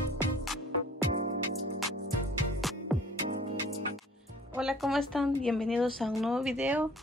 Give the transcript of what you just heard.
Hola, ¿cómo están? Bienvenidos a un nuevo video.